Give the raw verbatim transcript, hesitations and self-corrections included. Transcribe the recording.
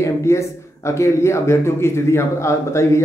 M T S के लिए अभ्यर्थियों की स्थिति यहाँ पर बताई गई है।